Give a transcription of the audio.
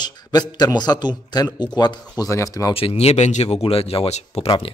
Bez termostatu ten układ chłodzenia w tym aucie nie będzie w ogóle działać poprawnie.